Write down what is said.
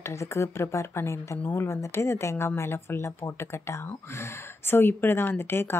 கட்டுறதுக்கு ப்ரிப்பேர் பண்ணியிருந்த நூல் வந்துட்டு இந்த தேங்காய் மேலே ஃபுல்லாக போட்டுக்கிட்டான். ஸோ இப்படி தான் வந்துட்டு.